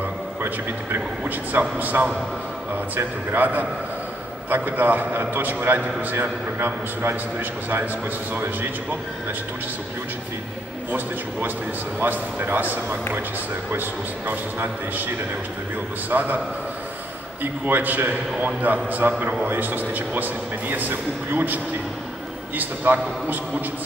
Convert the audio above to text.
Koja će biti preko kućica u samom centru grada. Tako da to ćemo raditi kroz jedan program u suradnji sa turističkom zajednicom koji se zove Žičko. Znači tu će se uključiti postojeći ugostitelji sa vlastitim terasama koje su, kao što znate, i šire nego što je bilo do sada i koje će onda zapravo, i što se tiče posebnih menija, se uključiti isto tako uz kućice.